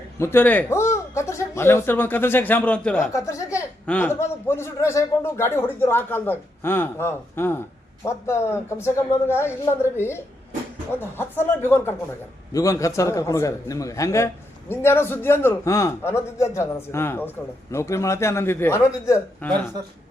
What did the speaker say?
ಮುತ್ತೇವ್ರಿ. ಕತ್ತರ್ಸಕ್ಕೆ. ಮನೆ ಉತ್ತರ ಬಂದು ಕತ್ತರ್ಸಕ್ಕೆ ಶಾಂಬ್ರು ಅಂತೀರ? ಕತ್ತರ್ಸಕ್ಕೆ. ಅದ್ರ ಬಂದು ಪೊಲೀಸ್ ಡ್ರೆಸ್ ಹಾಕೊಂಡು ಗಾಡಿ ಹೊಡಿದ್ರು ಆ ಕಾಲದಾಗ. ಮತ್ತ ಕಮ್ಸೆ ಕಮ್ ನನಗ ಇಲ್ಲ ಅಂದ್ರೆ ಬಿ ಒಂದ್ 10 ಸಲ ಬಿಗೋನ್ ಕರ್ಕೊಂಡು ಹೋಗ್ಯಾರ. ಬಿಗೋನ್ 10 ಸಲ ಕರ್ಕೊಂಡು ಹೋಗ್ಯಾರ ನಿಮಗೆ ಹೆಂಗ? ನಿಂದೇನೋ ಸುದ್ದಿ ಅಂದ್ರು. ಆನಂದಿದ್ದೆ ಅಂತ ಹೇಳ್ದಾರ. ನಮಸ್ಕಾರ. ನೌಕರಿ ಮಾಡತ್ತೆ ಆನಂದಿದ್ದೆ. ಆನಂದಿದ್ದೆ. ಸರ್.